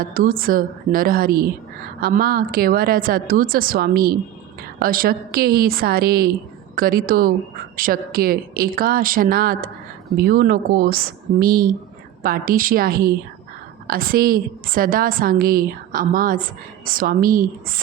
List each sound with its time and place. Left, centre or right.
0.0 s a woman's voice: right